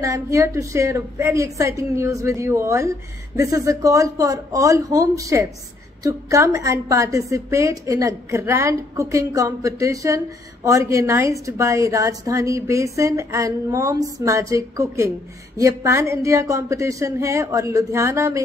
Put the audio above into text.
I'm here to share a very exciting news with you all. This is a call for all home chefs to come and participate in a grand cooking competition organized by Rajdhani Besan and Mom's Magic Cooking. ये pan India competition है और लुधियाना में।